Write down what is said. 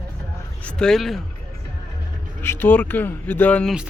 Стелі, шторка в ідеальному стані.